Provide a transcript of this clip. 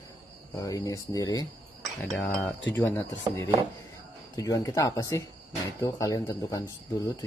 Ini sendiri, ada tujuannya tersendiri. Tujuan kita apa sih? Nah, itu kalian tentukan dulu.